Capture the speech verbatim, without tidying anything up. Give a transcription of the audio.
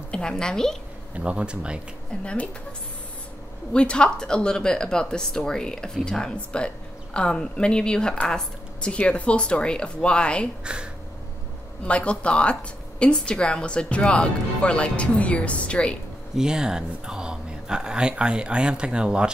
And I'm Nami. And welcome to Mike. And Nami Plus. We talked a little bit about this story a few Mm-hmm. times, but um, many of you have asked to hear the full story of why Michael thought Instagram was a drug for like two years straight. Yeah, and oh man, I, I, I, I am technologically.